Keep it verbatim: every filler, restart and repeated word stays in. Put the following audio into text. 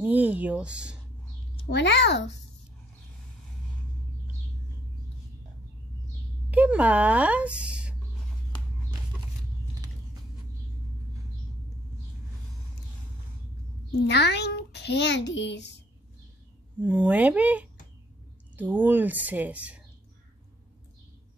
Anillos. What else? ¿Qué más? Nine candies. Nueve dulces.